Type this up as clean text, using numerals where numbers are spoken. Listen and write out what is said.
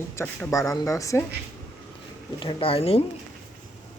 চারটা বারান্দা আছে। এটা ডাইনিং।